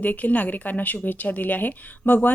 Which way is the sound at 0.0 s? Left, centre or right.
Left.